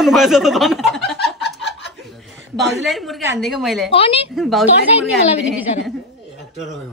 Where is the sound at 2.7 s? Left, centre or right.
Centre.